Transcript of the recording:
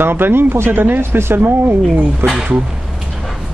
T'as un planning pour cette année spécialement ou pas du tout?